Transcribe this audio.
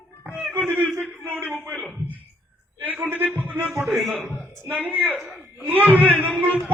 ಹೇಳ್ಕೊಂಡಿದ್ದೀವಿ ನೋಡಿ ಮೊಬೈಲ್ ಹೇಳ್ಕೊಂಡಿದ್ದೀವಿ 20 ಪಟ್ಟ ನಮ್ಗೆ ನೋಡಿ ನಮ್ಗೆ.